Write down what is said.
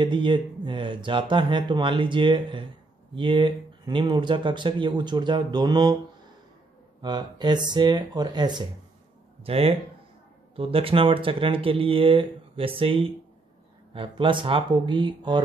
यदि ये जाता है तो मान लीजिए ये निम्न ऊर्जा कक्षक, ये उच्च ऊर्जा, दोनों ऐसे और ऐसे जाए तो दक्षिणावर्त चक्रण के लिए वैसे ही प्लस हाफ होगी और